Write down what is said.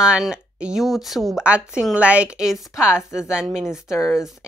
on YouTube acting like it's pastors and ministers.